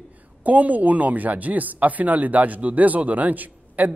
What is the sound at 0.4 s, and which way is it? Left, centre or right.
A man's voice, right.